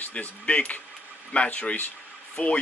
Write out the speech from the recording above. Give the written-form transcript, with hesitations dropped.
This big mattress, 4